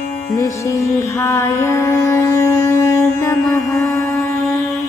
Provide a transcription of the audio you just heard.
नृसिंहाय नमः।